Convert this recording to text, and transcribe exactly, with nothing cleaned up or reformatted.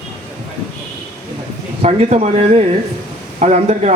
సంగీతం అనేది అది అందరికీ.